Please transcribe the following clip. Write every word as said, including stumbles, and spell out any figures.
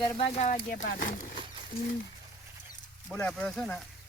ગરબા ગાવા ગયા ભાભી. બોલે આપણે છે ને.